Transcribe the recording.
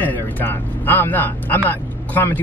Every time. I'm not climbing through.